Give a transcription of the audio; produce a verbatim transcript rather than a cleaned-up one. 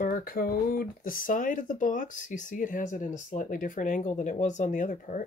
Barcode, the side of the box, you see it has it in a slightly different angle than it was on the other part.